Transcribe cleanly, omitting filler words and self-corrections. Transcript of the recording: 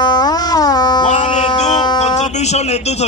Waan hedduu contribution hedduu.